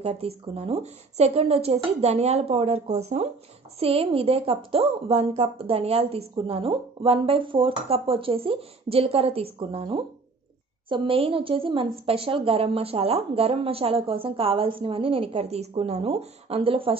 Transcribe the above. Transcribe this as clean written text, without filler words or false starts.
తీసుకున్నాను. సెకండ్ వచ్చేసి ధనియాల పౌడర్ కోసం సేమ్ ఇదే కప్తో 1 కప్ ధనియాలు తీసుకున్నాను. 1/4 కప్ వచ్చేసి జీలకర్ర తీసుకున్నాను. సో మెయిన్ వచ్చేసి మన స్పెషల్ గరం మసాలా. గరం మసాలా కోసం కావాల్సినవన్నీ నేను ఇక్కడ తీసుకున్నాను. అందులో ఫస్ట్